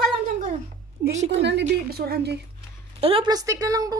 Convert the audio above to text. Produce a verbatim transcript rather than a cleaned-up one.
Ka lang dyan ka lang. Eh, ko na ni basurahan, Jay. Ano, plastic na lang.